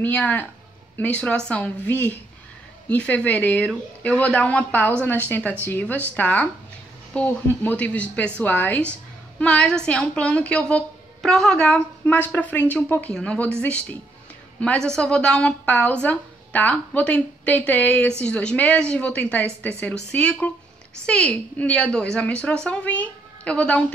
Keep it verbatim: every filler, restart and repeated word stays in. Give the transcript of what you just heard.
Minha menstruação vir em fevereiro, eu vou dar uma pausa nas tentativas, tá? Por motivos pessoais. Mas, assim, é um plano que eu vou prorrogar mais pra frente um pouquinho, não vou desistir. Mas eu só vou dar uma pausa, tá? Vou tentar esses dois meses, vou tentar esse terceiro ciclo. Se no dia dois a menstruação vir, eu vou dar um